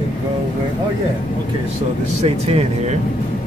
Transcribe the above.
Go away. Oh yeah. Okay, so this seitan here.